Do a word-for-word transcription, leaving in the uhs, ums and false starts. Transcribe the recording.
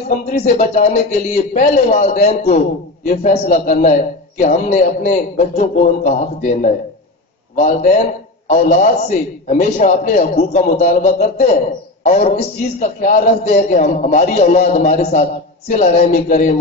कमतरी से बचाने के लिए पहले वालिदैन को ये फैसला करना है कि हमने अपने बच्चों को उनका हक देना है। वालिदैन औलाद से हमेशा अपने हकूक का मुतालबा करते हैं और इस चीज का ख्याल रखते हैं कि हम हमारी औलाद हमारे साथ सिला रहमी करे।